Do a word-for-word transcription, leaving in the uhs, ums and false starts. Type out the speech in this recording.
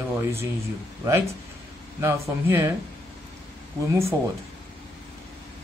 We're using U, right? Now from here, we move forward.